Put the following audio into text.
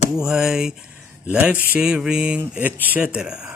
Buhay, life sharing, etc.